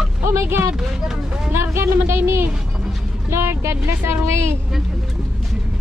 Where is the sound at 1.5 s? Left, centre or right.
Right.